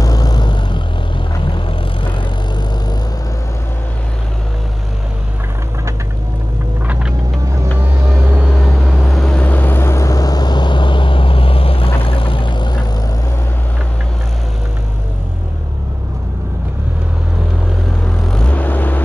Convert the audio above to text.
(no speech)